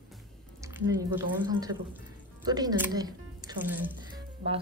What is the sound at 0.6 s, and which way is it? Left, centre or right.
Speech, centre.